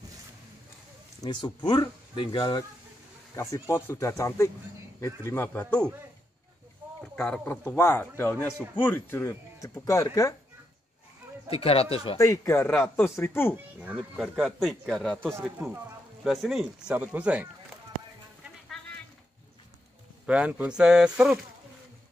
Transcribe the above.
Ini subur, tinggal kasih pot sudah cantik. Ini delima batu. Berkarakter tua, daunnya subur, dibuka harga 300, Pak. 300.000. Nah, ini buka harga 300.000. Sebelah sini sahabat bonsai. Bahan bonsai serut.